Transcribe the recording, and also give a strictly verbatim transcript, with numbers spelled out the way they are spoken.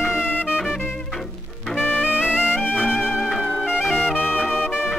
(no speech)